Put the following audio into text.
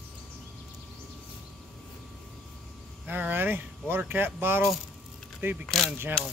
Alrighty, water cap bottle BB gun challenge.